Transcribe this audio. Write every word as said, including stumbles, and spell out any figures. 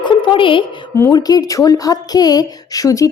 পরে মুরগির ঝোল ভাত খেয়ে সুজিত।